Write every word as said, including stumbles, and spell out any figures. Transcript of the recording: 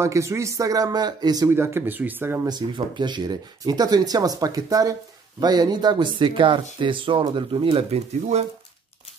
Anche su Instagram e seguite anche me su Instagram se vi fa piacere. Intanto iniziamo a spacchettare. Vai Anita, queste carte sono del duemilaventidue.